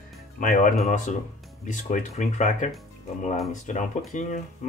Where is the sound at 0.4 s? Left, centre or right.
Left.